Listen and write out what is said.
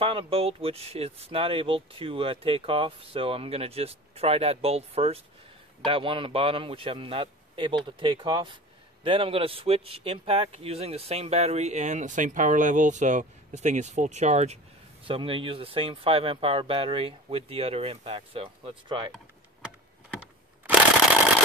Found a bolt which it's not able to take off, so I'm gonna just try that bolt first. That one on the bottom, which I'm not able to take off. Then I'm gonna switch impact using the same battery and the same power level. So this thing is full charge. So I'm gonna use the same 5 amp hour battery with the other impact. So let's try it.